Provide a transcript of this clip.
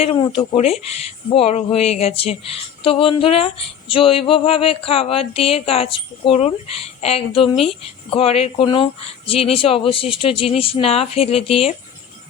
মতো করে বড় হয়ে গেছে। তো বন্ধুরা, জৈবভাবে খাবার দিয়ে গাছ করুন, একদমই ঘরের কোনো জিনিস, অবশিষ্ট জিনিস না ফেলে দিয়ে।